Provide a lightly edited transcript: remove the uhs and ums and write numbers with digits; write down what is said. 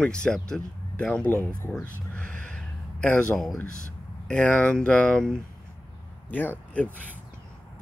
Accepted down below, of course, as always. And yeah, if